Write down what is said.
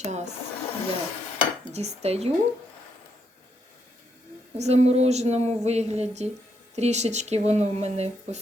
Зараз я дістаю в замороженому вигляді. Трішечки воно в мене.